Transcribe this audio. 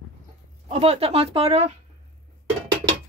About that much butter.